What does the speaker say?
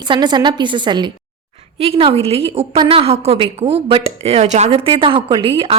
ಸಣ್ಣ ಸಣ್ಣ ಪೀಸಸಲ್ಲಿ. ಈಗ ನಾವಿಲ್ಲಿ ಉಪ್ಪನ್ನು ಹಾಕ್ಕೋಬೇಕು, ಬಟ್ ಜಾಗ್ರತೆಯಿಂದ ಹಾಕ್ಕೊಳ್ಳಿ.